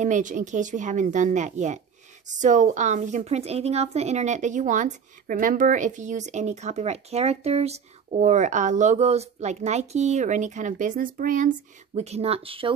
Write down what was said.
Image in case you haven't done that yet. So you can print anything off the internet that you want. Remember, if you use any copyright characters or logos like Nike or any kind of business brands, we cannot show.